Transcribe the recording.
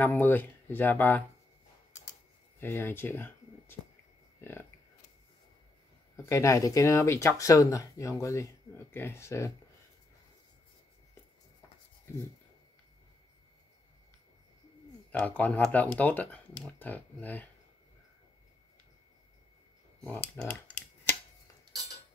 50 Japan. Đây anh chị. Cây này thì cái nó bị chóc sơn rồi chứ không có gì. Ok, sơn. Rồi, còn hoạt động tốt đó. Một thử đây. Một đây.